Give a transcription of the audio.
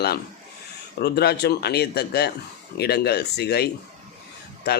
ருத்ராட்சம் அணியத்தக்க இடங்கள்: சிகை,